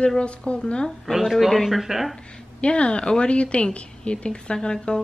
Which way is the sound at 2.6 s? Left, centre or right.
Left.